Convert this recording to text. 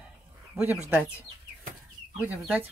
Будем ждать. Будем ждать.